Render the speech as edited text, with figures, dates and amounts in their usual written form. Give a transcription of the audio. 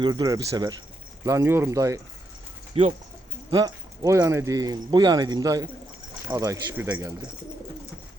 Gördüler bir sefer. Lan yorum dayı. Yok. Ha o yan edeyim, bu yan edeyim dayı. Aday hiçbir de geldi.